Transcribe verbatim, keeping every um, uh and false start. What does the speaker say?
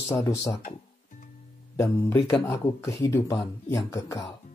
Dosa-dosaku dan memberikan aku kehidupan yang kekal.